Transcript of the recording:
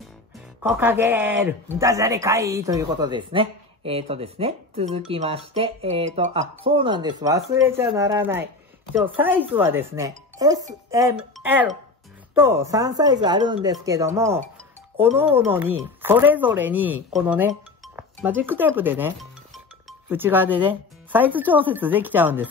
コカゲールダジャレ会ということですね。ですね、続きまして、あ、そうなんです。忘れちゃならない。一応サイズはですね、S、M、L と3サイズあるんですけども、おのおのに、それぞれに、このね、マジックテープでね、内側でね、サイズ調節できちゃうんです。